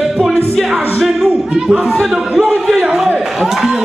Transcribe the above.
Les policiers à genoux, en train de glorifier Yahweh.